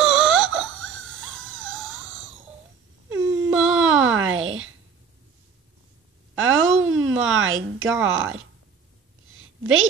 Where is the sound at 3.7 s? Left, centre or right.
Right.